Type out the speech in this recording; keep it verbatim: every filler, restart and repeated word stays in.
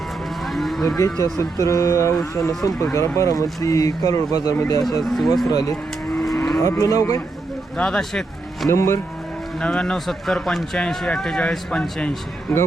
जर घ्यायचे असेल तर अवश्य संपर्क करा. बारामती कालोड बाजारमध्ये अशाच वस्त्र आले. आपलं नाव काय? दादा शेख. नंबर? नव्याण्णव सत्तर पंच्याऐंशी अठ्ठेचाळीस पंच्याऐंशी. गाव?